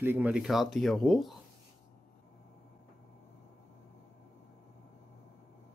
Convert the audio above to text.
Legen mal die Karte hier hoch.